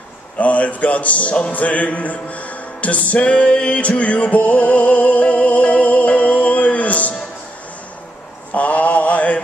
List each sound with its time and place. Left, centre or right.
0.4 s music: left
8.5 s mantra: left